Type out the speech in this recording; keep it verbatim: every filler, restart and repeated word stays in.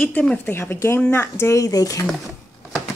Eat them if they have a game that day, they can.